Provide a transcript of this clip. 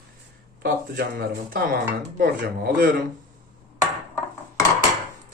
Patlıcanlarımı tamamen borcama alıyorum.